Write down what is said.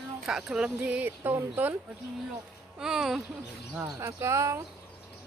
Gak gelem dituntun. Bagong.